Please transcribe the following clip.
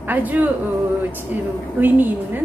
아주 의미 있는.